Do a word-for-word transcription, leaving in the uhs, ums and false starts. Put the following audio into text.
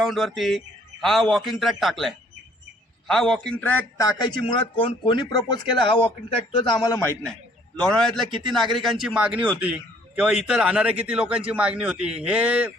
ग्राउंडवरती हा walking track टाकलाय. हा वॉकिंग ट्रॅक टाकायची मुळात कोण कोणी प्रपोज केला हा वॉकिंग ट्रॅक, तोच आम्हाला माहीत नाही. लोणावळ्यातल्या किती नागरिकांची मागणी होती किंवा इथं राहणाऱ्या किती लोकांची मागणी होती हे.